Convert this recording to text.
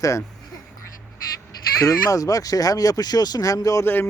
Kırılmaz bak, şey hem yapışıyorsun hem de orada.